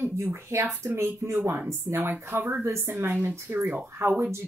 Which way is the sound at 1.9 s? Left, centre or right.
Right.